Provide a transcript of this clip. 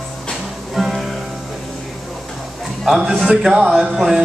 I'm just a guy playing.